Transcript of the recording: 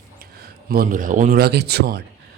বন্ধুরা, অনুরাগের ছোঁয়ার।